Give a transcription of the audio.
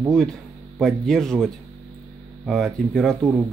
Будет поддерживать температуру.